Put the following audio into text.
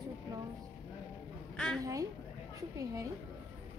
Blouse. هاي شوفي هاي.